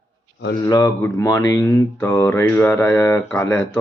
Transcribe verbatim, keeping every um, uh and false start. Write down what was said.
Hello, good morning. તો રવિવાર કાલે હતો.